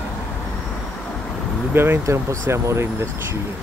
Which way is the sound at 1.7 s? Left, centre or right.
Right.